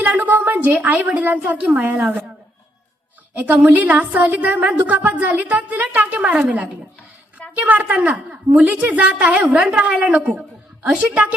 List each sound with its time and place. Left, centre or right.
0.0 s a woman's voice: right
3.3 s a woman's voice: right